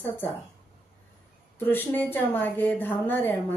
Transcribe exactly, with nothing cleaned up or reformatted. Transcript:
माणसाचा, तृष्णेच्या मागे धावणाऱ्या.